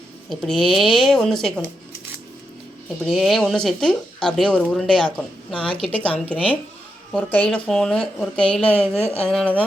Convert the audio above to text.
இப்படியே ஒன்று சேர்க்கணும். இப்படியே ஒன்று சேர்த்து அப்படியே ஒரு உருண்டை ஆக்கணும். நான் ஆக்கிட்டு காமிக்கிறேன். ஒரு கையில் ஃபோனு, ஒரு கையில் இது, அதனால தான்.